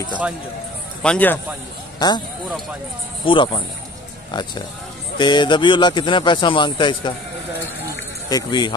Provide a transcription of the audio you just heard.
5 है? हैं? पूरा 5। पूरा 5। अच्छा, ते ज़बीउल्लाह कितना पैसा मांगता है इसका? एक भी।